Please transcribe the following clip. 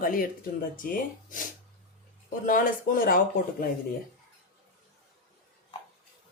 களி எடுத்துகிட்டு வந்தாச்சு. ஒரு 4 ஸ்பூன் ரவை போட்டுக்கலாம் இதுலேயே.